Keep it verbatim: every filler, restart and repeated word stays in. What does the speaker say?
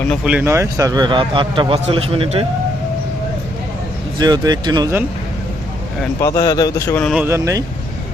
কর্ণফুলী নয় ছাড়বে রাত আটটা পাঁচচল্লিশ মিনিটে, যেহেতু একটি নৌযান। অ্যান্ড পাতাঘাটের উদ্দেশ্যে কোনো নৌযান নেই।